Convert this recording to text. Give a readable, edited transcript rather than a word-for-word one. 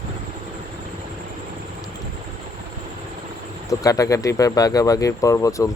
তো কাটাকাটি প্রায় বাগাবাগির পর্ব।